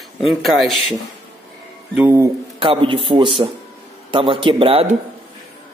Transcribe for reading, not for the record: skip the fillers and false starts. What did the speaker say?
O encaixe do cabo de força estava quebrado.